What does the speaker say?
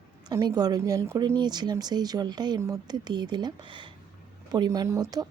আমি গরম জল করে নিয়েছিলাম, সেই জলটা এর মধ্যে দিয়ে দিলাম পরিমাণ মতো।